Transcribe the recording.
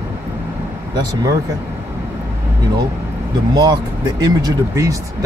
That's America. You know, the mark, the image of the beast.